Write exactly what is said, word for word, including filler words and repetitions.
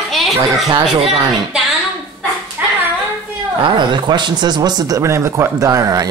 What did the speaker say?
Like a casual dining. McDonald's. I don't know. The question says, what's the name of the diner?